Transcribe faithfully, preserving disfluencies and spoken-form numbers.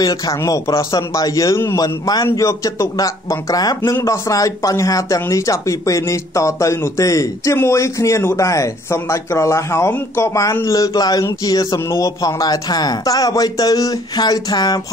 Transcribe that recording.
ពេលខាងមុខ ប្រសិនបើយើងមិនបានយកចិត្តទុកដាក់បង្ក្រាបនិងដោះស្រាយបញ្ហាទាំងនេះចាប់ពីពេលនេះតទៅនោះទេ។ ជាមួយគ្នានោះដែរ សម្ដេចក្រឡាហោមក៏បានលើកឡើងជាសំណួរផងដែរថា តើអ្វីទៅហៅថា